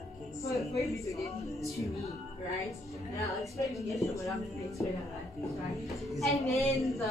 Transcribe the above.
For video to me, right? And I'll explain to you what I'm explain, right? And then the